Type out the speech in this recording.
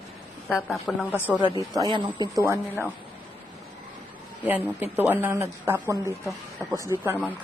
Tatapon ng basura dito. Ayan, ang pintuan nila, oh. Yan, yung pintuan ng nagtapon dito. Tapos dito naman.